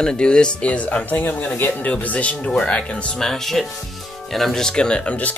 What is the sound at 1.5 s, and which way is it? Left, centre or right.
Music, left.